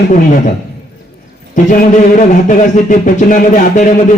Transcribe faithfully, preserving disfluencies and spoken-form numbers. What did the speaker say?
करून जातात. त्याच्यामध्ये एवढं घातक असते ते पचनामध्ये, आतड्यामध्ये.